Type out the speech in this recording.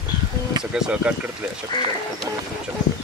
सगळे सहकार करतले अशा पक्षान.